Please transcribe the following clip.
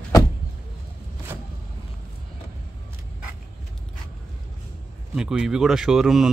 మీకు ఇవి కూడా షోరూమ్.